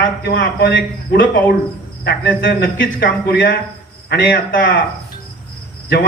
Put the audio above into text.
किंवा आपण एक पुढं पाऊल टाकण्याचं नक्कीच काम करूया. आणि आता जेव्हा.